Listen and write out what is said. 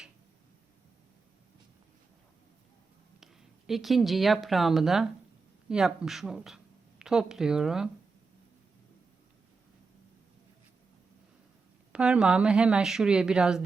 İkinci yaprağımı da yapmış oldum. Topluyorum. Parmağımı hemen şuraya biraz